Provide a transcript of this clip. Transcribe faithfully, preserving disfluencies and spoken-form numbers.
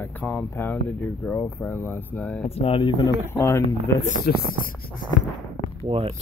I compounded your girlfriend last night. That's not even a pun. That's just... What?